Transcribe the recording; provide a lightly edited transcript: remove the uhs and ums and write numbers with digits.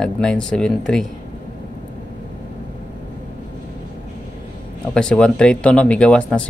Nag 973. Okay, si 132 no, migawas na si.